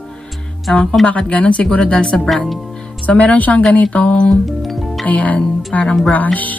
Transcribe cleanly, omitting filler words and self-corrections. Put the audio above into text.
Ewan ko bakit ganun, siguro dahil sa brand. So, meron siyang ganitong, ayan, parang brush.